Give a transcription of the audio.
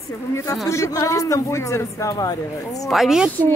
Вы мне С журналистом будете разговаривать. Поверьте мне.